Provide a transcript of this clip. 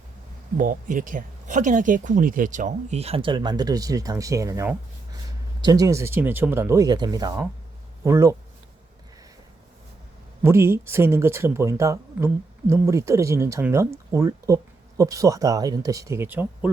뭐 이렇게 확연하게 구분이 되었죠. 이 한자를 만들어질 당시에는요. 전쟁에서 지면 전부 다 노예가 됩니다. 울럽, 물이 서 있는 것처럼 보인다. 눈물이 떨어지는 장면, 울업, 업소하다 이런 뜻이 되겠죠.